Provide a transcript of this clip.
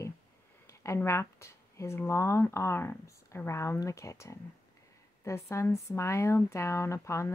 And wrapped his long arms around the kitten. The sun smiled down upon